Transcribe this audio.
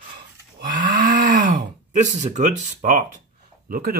Wow, this is a good spot. Look at